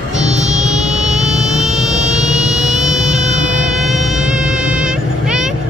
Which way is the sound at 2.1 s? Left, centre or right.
Right.